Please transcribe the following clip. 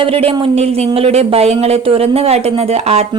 അവരുടെ മുന്നിൽ നിങ്ങളുടെ ഭയങ്ങളെ തുറന്നു കാട്ടുന്നത്.